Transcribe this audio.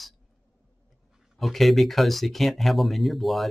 Okay, because they can't have them in your blood.